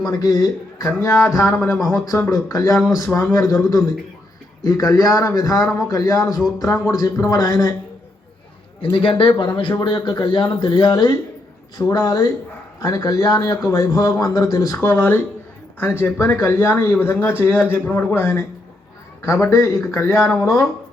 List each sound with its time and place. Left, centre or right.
0.0 s a man's voice: left
0.9 s speech: left
1.8 s speech: left
2.1 s speech: left
2.5 s a man's voice: left
8.8 s a man's voice: left
9.7 s a man's voice: left
11.9 s a man's voice: left
14.8 s speech: left